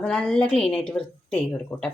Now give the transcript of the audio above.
അപ്പോൾ നല്ല ക്ലീനായിട്ട് വൃത്തിയായി കൊടുക്കും കേട്ടോ.